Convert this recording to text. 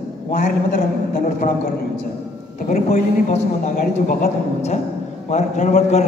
उहाँहरूले मात्र दण्डवत प्रणाम गर्नुहुन्छ। तपाईँहरू पहिले नै बस्नुभन्दा अगाडि जो भगत हुनुहुन्छ उहाँहरू दण्डवत गरेर।